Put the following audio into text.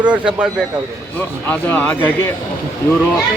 ವರ್ಷ ಬಾಳ್ಬೇಕು ಅವರು. ಅದು ಹಾಗಾಗಿ ಇವರು.